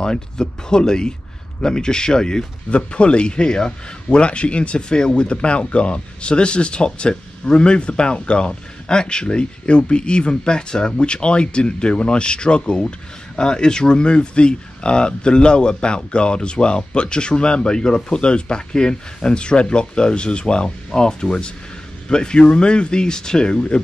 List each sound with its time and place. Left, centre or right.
0.0 s speech: left
2.7 s a man's voice: left